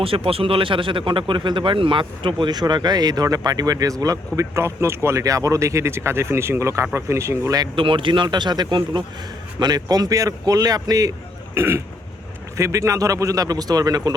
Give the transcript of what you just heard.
অবশ্যই পছন্দ হলে সাথে সাথে কন্ট্যাক্ট করে ফেলতে পারেন। মাত্র 2500 টাকায় এই ধরনের পার্টি ওয়্যার ড্রেসগুলো খুবই top notch quality. আবারও দেখিয়ে দিচ্ছি কাজের ফিনিশিংগুলো, কাটওয়ার্ক ফিনিশিংগুলো একদম অরিজিনালটার সাথে কোনো মানে কম্পেয়ার করলে আপনি ফেব্রিক না ধরা পর্যন্ত আপনি বুঝতে পারবেন না কোনটা।